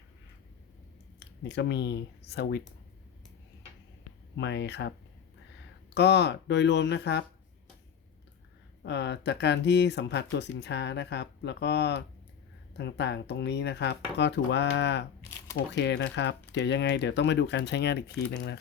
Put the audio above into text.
นี่ก็มีสวิตช์ ไมค์ครับ ก็โดยรวมนะครับ จากการที่สัมผัสตัวสินค้านะครับ แล้วก็ ต่างๆตรงนี้นะครับ ก็ถือว่าโอเคนะครับ เดี๋ยวยังไงเดี๋ยวต้องมาดูการใช้งานอีกทีนึงนะ